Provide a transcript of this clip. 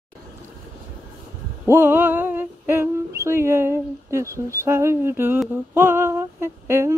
YMCA, this is how you do it.